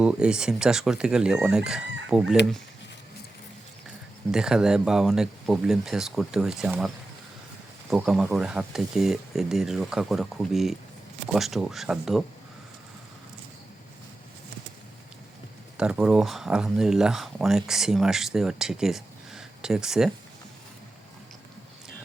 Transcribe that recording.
এই সিম চাষ করতে গেলে অনেক প্রবলেম দেখা দেয় বা অনেক প্রবলেম ফেস করতে হয়েছে আমার। পোকামাকড়ের হাত থেকে এদের রক্ষা করা খুবই কষ্টসাধ্য। তারপরও আলহামদুলিল্লাহ অনেক সিম আসছে, ঠেকছে।